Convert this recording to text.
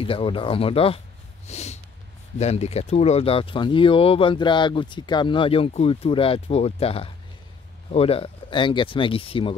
Ide, oda, amoda. Dendike túloldalt van. Jó van, drágucikám, nagyon kulturált voltál. Oda engedsz, megiszi magad.